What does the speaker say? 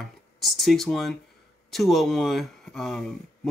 6'1", 201,